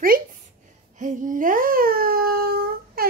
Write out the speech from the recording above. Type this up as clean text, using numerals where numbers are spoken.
Fritz, hello.